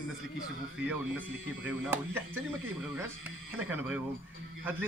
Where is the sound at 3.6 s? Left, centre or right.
Centre.